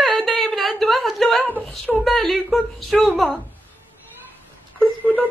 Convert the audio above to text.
هنايا من عند واحد لواحد. حشومه عليكم، حشومه. حسبنا.